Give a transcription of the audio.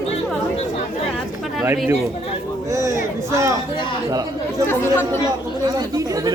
Live দিব। দাঁড়া।